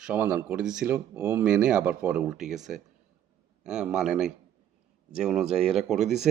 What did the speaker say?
সমাধান করে দিছিল, ও মেনে আবার পরে উল্টে গেছে। হ্যাঁ, মানে নাই, যে অনুযায়ী এরা করে দিছে।